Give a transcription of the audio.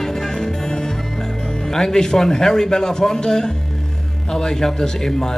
Eigentlich von Harry Belafonte, aber ich habe das eben mal.